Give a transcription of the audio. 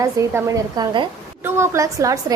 ஜீ தமிழ் இருக்காங்க. 2 o'clock slots.